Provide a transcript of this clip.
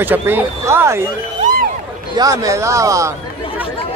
Chapín. ¡Ay! Ya me daba.